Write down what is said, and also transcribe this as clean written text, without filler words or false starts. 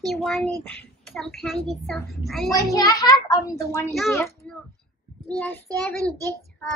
He wanted some candy, so Wait, can I have the one in here? No, we are saving this.